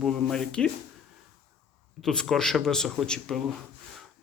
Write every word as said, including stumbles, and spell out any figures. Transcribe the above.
Були маяки. Тут скорше висохло чіпило.